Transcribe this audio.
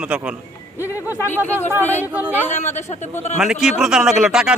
তখন? বিক্রি করছি, আমাদের সাথে প্রতারণা। মানে কি প্রতারণা করলো? টাকা?